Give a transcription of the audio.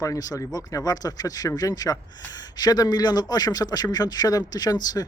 Kopalni Soli Bochnia. Wartość przedsięwzięcia 7 887 tysięcy.